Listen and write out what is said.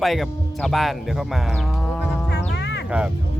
ไปกับชาวบ้านเดี๋ยวเขามา อ๋อ ครับ